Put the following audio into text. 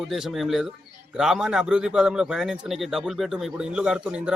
ఉద్దేశం ఏం లేదు. గ్రామాన్ని అభివృద్ధి పదంలో పయనించడానికి డబుల్ బెడ్రూమ్ ఇప్పుడు ఇండ్లు కడుతున్న ఇందిరా.